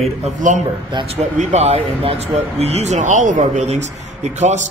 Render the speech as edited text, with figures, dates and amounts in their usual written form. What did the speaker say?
Of lumber. That's what we buy, and that's what we use in all of our buildings. It costs